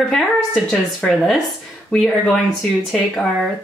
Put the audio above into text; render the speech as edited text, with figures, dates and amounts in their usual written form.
Prepare our stitches for this. We are going to take our